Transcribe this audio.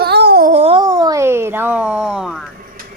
โอ้ยเนาะ